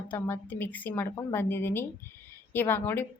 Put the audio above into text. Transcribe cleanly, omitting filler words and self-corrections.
ಮತ್ತು ಮಿಕ್ಸಿ ಮಾಡ್ಕೊಂಡು ಬಂದಿದ್ದೀನಿ. ಇವಾಗ ನೋಡಿ.